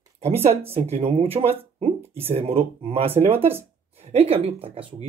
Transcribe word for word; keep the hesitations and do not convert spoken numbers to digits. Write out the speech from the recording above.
Kamisan se inclinó mucho más ¿m? Y se demoró más en levantarse. En cambio, Takasugi